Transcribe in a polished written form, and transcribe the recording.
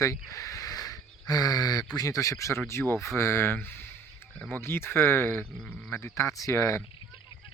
Później to się przerodziło w modlitwy, medytację.